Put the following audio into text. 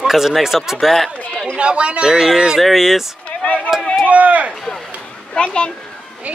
Cousin next up to bat. There he is, there he is. Brendan.